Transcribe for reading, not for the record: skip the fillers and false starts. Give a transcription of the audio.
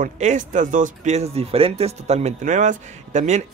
Con estas dos piezas diferentes, totalmente nuevas. Y también